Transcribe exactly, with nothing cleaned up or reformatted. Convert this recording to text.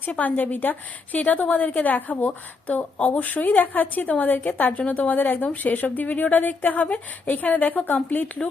পাঞ্জাবিটা, সেটা তোমাদেরকে দেখাবো। তো অবশ্যই দেখাচ্ছি তোমাদেরকে, তার জন্য তোমাদের একদম শেষ অবধি ভিডিওটা দেখতে হবে। এখানে দেখো কমপ্লিট লুক।